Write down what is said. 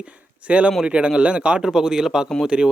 சேலம் உள்ளிட்ட இடங்களில் இந்த காற்று பகுதிகளில் பார்க்கும்போது தெரியும்.